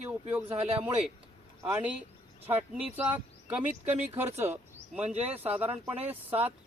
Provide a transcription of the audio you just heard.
उपयोग झाल्यामुळे आणि छाटणीचा कमीत कमी खर्च म्हणजे साधारणपणे 7.